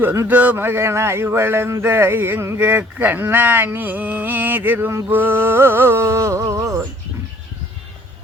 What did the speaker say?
சொந்த மகனாய் வளர்ந்த எங்க கண்ணானி திரும்போ.